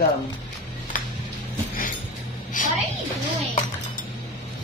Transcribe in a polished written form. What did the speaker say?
What are you doing?